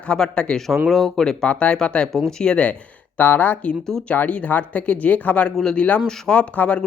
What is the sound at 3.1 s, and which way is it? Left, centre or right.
A man's voice, left.